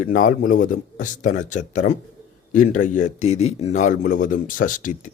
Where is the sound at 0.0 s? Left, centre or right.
Left.